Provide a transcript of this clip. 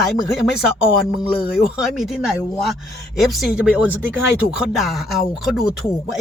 หลายหมื่นเขายังไม่สะออนมึงเลยเฮ้ยมีที่ไหนวะ FC จะไปโอนสติ๊กให้ถูกเขาด่าเอาเขาดูถูกว่า